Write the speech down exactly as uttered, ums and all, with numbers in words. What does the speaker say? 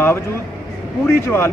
बावजूद पूरी चौहाल।